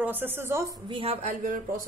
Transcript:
Processes of, we have alveolar process.